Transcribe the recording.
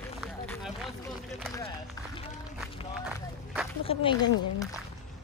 Bakit may ganyan?